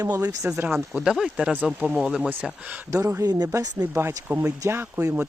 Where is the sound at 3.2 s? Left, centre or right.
Right.